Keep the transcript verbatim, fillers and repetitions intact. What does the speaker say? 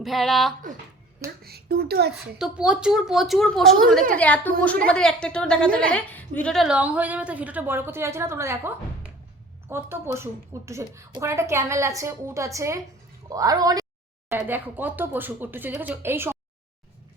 ভেড়া। দুটো আছে। তো প্রচুর প্রচুর পশু তোমরা দেখতে পাচ্ছ, এত পশু তোমাদের একটা একটা করে দেখাতে গেলে ভিডিওটা লং হয়ে যাবে, তো ভিডিওটা বড় করতে চাইছি না। তোমরা দেখো কত পশু কুট্টুসের। ওখানে একটা ক্যামেল আছে, উট আছে, আরো অনেক। দেখো কত পশু কুট্টুসের, দেখেছো এই।